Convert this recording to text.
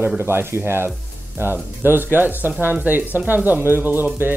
Whatever device you have. Those guts, sometimes they'll move a little bit.